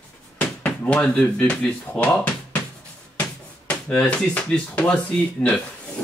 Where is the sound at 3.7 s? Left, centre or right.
Centre.